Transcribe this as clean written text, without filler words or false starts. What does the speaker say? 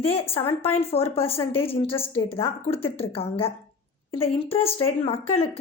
இதே 7.4% interest rate தான் கொடுத்துட்ருக்காங்க. இந்த இன்ட்ரெஸ்ட் ரேட் மக்களுக்கு.